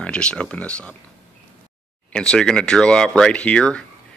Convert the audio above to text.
I just open this up. And so you're going to drill out right here.